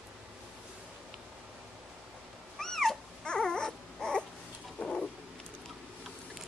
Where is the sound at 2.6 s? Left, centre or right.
Centre.